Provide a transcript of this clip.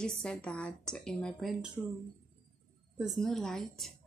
Said that in my bedroom there's no light.